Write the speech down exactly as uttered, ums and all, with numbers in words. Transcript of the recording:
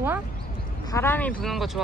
좋아? 바람이 부는 거 좋아?